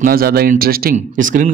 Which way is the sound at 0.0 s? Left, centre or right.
Right.